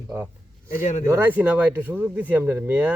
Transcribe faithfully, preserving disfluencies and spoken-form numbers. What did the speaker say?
এই যে এনে দিলাম। ডরাইছি না ভাই, একটু সুযোগ দিছি আপনার মেয়া।